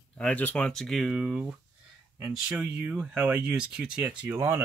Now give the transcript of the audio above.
I just wanted to go and show you how I use QTX Ulano.